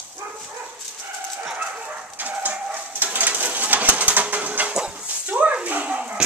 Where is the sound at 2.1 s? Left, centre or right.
Right.